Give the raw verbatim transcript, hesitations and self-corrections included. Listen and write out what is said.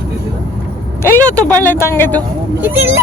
ಎಲ್ಲಿ ಹೋತು ಬಳೆ ತಂಗೆದು?